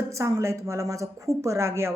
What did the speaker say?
चांगलं आहे, तुम्हाला माझा खूप राग यावा.